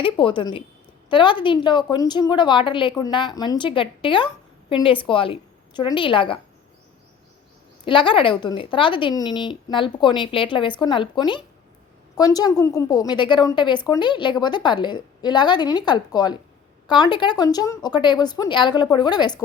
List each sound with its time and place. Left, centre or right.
0.0 s a woman's voice: centre
7.9 s a woman's voice: centre